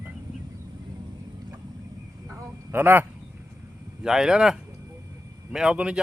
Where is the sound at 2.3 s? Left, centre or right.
Right.